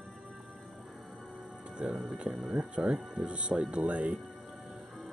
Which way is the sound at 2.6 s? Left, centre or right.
Right.